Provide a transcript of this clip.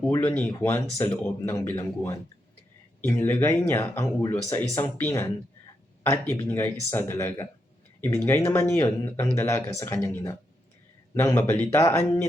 Ulo ni Juan sa loob ng bilangguan. Inilagay niya ang ulo sa isang pinggan at ibinigay sa dalaga. Ibinigay naman iyon ng dalaga sa kanyang ina. Nang mabalitaan.